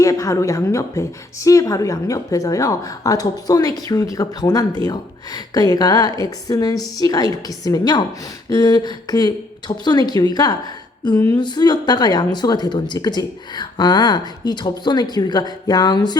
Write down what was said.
C의 바로 양옆에, C의 바로 양옆에서요. 아, 접선의 기울기가 변한대요. 그러니까 얘가 X는 C가 이렇게 있으면요. 그 접선의 기울기가 음수였다가 양수가 되던지, 그지? 아, 이 접선의 기울기가 양수.